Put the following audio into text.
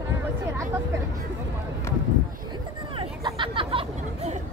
Vou tirar tuas pernas.